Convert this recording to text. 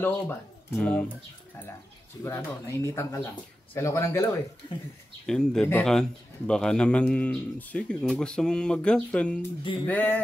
Looban. Ala, sigurado, nainitan ka lang. Galaw ka ng galaw eh. Hindi, baka naman, sige, kung gusto mong mag-girlfriend. Hindi.